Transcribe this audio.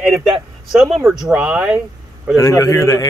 And if that, some of them are dry, or there's nothing in them. And then you'll hear the